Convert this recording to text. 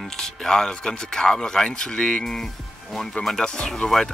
Und ja, das ganze Kabel reinzulegen. Und wenn man das soweit